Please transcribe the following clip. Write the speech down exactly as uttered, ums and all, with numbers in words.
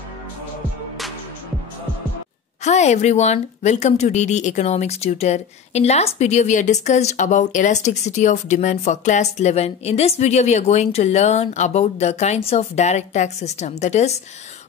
Hi everyone, welcome to D D Economics Tutor. In last video we have discussed about elasticity of demand for class eleven. In this video we are going to learn about the kinds of direct tax system, that is